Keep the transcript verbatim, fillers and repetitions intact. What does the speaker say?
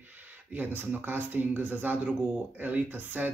Jednostavno casting za zadrugu Elita sedam.